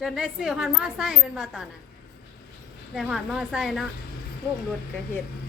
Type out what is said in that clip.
จนได้ซื้อฮอดมอไซค์แม่นบ่ตอนนั้น ได้ฮอดมอไซค์เนาะ โรงรถก็เฮ็ด